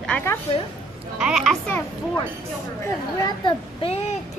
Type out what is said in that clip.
I got fruit. I said forks. Because we're at the big.